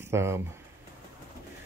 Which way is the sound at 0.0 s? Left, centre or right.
Centre.